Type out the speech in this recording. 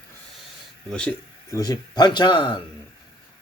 이것이 반찬.